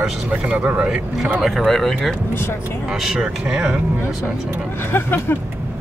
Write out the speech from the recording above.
Let's just make another right. Can I make a right right here? You sure can. I sure can. Yes, I can.